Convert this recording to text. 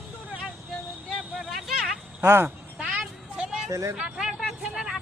রাজা হ্যাঁ। তার ছেলের 18টা ছেলের।